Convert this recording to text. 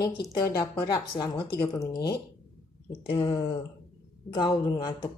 Kita dah perap selama 30 minit. Kita gaul dengan tepung.